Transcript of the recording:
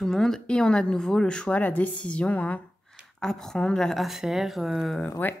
Tout le monde. Et on a de nouveau le choix, la décision, hein, à prendre, à faire. Ouais.